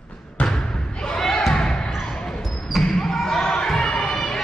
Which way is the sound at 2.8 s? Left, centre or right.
Centre.